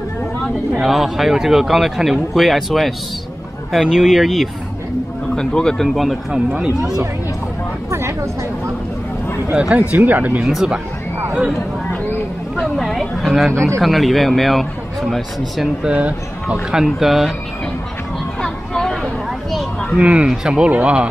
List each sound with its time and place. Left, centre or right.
0.7 s speech: centre
5.3 s speech: centre
7.9 s a sound: right
9.5 s speech: centre
9.9 s speech: right
10.4 s speech: centre
12.7 s a sound: centre
13.7 s speech: centre
15.8 s speech: centre
16.7 s speech: centre
18.4 s a sound: centre
20.0 s speech: right
20.2 s speech: centre